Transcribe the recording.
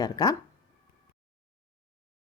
ചേർക്കാം.